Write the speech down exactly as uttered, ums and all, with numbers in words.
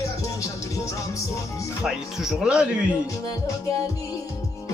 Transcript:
Ah, il est toujours là, lui.